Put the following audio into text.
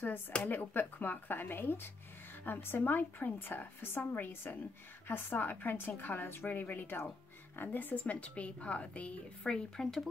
Was a little bookmark that I made. So my printer, for some reason, has started printing colours really, really dull, and this is meant to be part of the free printable.